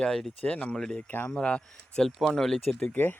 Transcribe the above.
ஆயிடுச்சு. நம்மளுடைய camera cellphone வெளிச்சத்துக்கு.